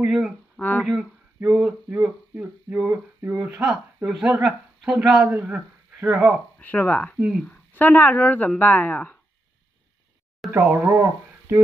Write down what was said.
不行，不行，有差有酸差的时候。是吧？嗯。酸差时候怎么办呀？找时候。就。